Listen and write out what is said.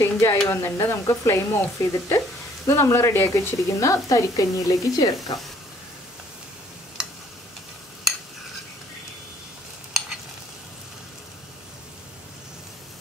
ചേഞ്ചായി വന്നിട്ടുണ്ട്. നമുക്ക് flame off ചെയ്തിട്ട് ഇത് നമ്മൾ റെഡിയാക്കി വെച്ചിരിക്കുന്ന തരിക്കഞ്ഞിയിലേക്ക് ചേർക്കാം.